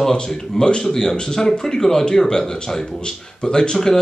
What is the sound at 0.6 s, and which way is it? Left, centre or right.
Speech, centre.